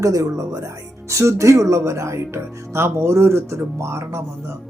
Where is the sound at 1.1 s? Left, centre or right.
Right.